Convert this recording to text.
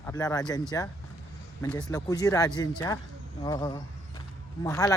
आपल्या राजांच्या, म्हणजेच लखुजी राजेंच्या महाला.